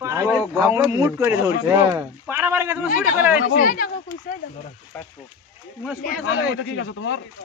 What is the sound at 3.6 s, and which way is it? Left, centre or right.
Speech, left.